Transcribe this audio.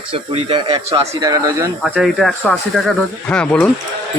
120 টাকা, 180 টাকা ডজন। আচ্ছা, এটা 180 টাকা ডজন। হ্যাঁ, বলুন।